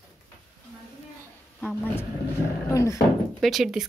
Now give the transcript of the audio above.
మంచిగా ఉండు, బెడ్షీట్ తీసుకో.